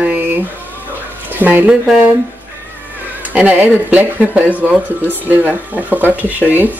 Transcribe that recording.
My liver, and I added black pepper as well to this liver. I forgot to show you.